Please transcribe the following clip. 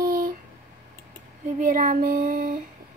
Wybieramy.